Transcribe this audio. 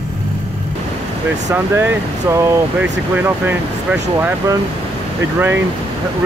It's Sunday, so basically nothing special happened. It rained.